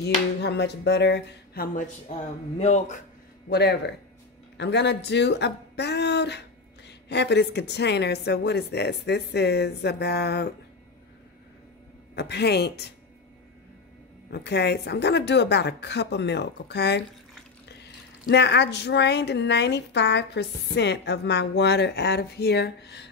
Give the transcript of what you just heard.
You, how much butter, how much milk, whatever. I'm gonna do about half of this container. So what is this? This is about a pint. Okay, so I'm gonna do about a cup of milk, okay? Now I drained 95% of my water out of here.